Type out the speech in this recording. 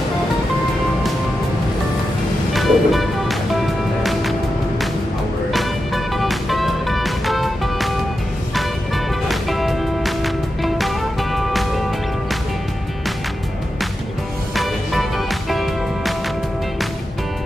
Our